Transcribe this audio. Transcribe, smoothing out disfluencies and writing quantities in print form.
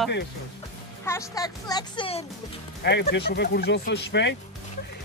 Deshësh. #flexing. E, deshu ve kur gjo së shpejt.